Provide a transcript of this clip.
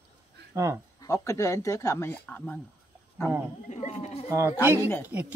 Okke do ente ka amang. Ki.